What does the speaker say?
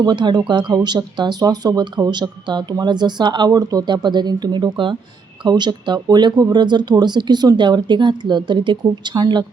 सोबत हा ढोकळा खाऊ शकता, सॉससोबत खाऊ शकता, तुम्हाला जसा आवडतो त्या पद्धतीने तुम्ही ढोकळा खाऊ शकता. ओलं खोबरं जर थोडंसं किसून त्यावरती घातलं तरी ते खूप छान लागतं.